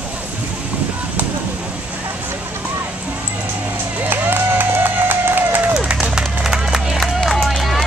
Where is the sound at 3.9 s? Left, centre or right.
Right.